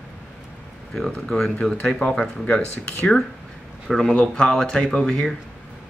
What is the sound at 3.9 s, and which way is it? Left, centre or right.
Speech, centre.